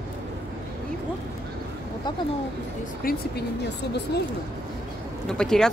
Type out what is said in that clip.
И вот так оно здесь. В принципе, не особо сложно. Но потеряться.